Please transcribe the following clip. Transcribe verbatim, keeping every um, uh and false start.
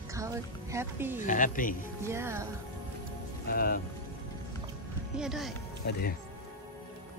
เขา happy. Happy. Yeah. Uh, เนี่ยด้วย Right here.